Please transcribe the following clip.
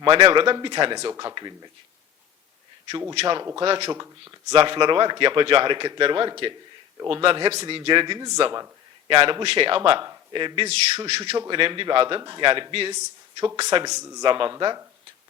Manevradan bir tanesi o kalkıp inmek. Çünkü uçağın o kadar çok zarfları var ki, yapacağı hareketler var ki onların hepsini incelediğiniz zaman yani bu şey ama biz şu çok önemli bir adım. Yani biz çok kısa bir zamanda.